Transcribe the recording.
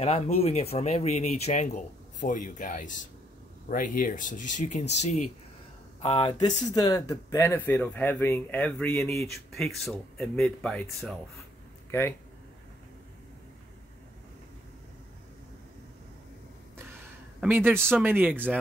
And I'm moving it from every and each angle for you guys right here. So just so you can see, this is the benefit of having every and each pixel emit by itself, okay? I mean, there's so many examples.